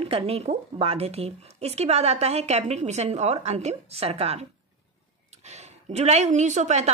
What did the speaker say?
करने को बाध्य थे। इसके बाद आता है कैबिनेट मिशन और अंतिम सरकार। जुलाई 1945।